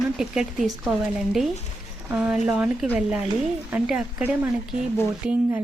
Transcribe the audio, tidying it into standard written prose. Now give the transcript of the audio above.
Ticket తీసుకోవాలండి. లోనికి వెళ్ళాలి. అంటే అక్కడే మనకి బోటింగ్.